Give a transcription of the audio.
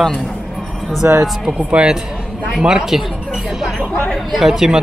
Заяц покупает марки. Хотим.